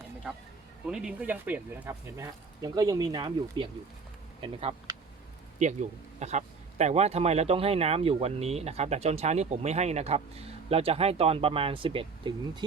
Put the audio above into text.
เห็นไหมครับ ตรงนี้ดินก็ยังเปียกอยู่นะครับ เห็นไหมฮะยังมีน้ำอยู่เปียกอยู่ เห็นไหมครับ เปียกอยู่นะครับ แต่ว่าทำไมเราต้องให้น้ำอยู่วันนี้นะครับ แต่ตอนเช้านี้ผมไม่ให้นะครับ เราจะให้ตอนประมาณ 11 ถึง